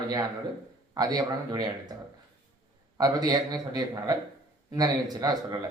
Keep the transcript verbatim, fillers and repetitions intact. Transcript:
விஜயகாந்தோடு அதிகப்படம் ஜோடியாக நடித்தவர். அதை பற்றி ஏற்கனவே சொல்லியிருக்கனால இந்த நிகழ்ச்சியில் அதை சொல்லலை.